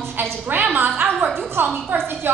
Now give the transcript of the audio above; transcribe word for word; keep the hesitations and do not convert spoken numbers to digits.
At your grandma's, I work. You call me first. If you're